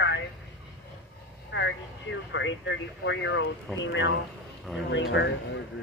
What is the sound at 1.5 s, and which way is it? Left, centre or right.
Speech, left.